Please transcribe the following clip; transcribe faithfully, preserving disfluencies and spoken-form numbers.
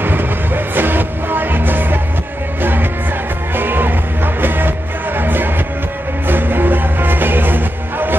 Went to a party just after the night.